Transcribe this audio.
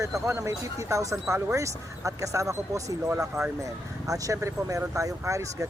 Ako na may 50,000 followers at kasama ko po si Lola Carmen. At syempre po meron tayong Aris.